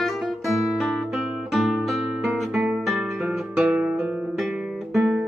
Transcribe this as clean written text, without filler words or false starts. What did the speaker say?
(no speech)